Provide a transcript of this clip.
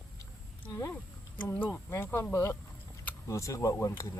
นุ่มๆ แม่นความเบิด รู้สึกว่าอ้วนขึ้น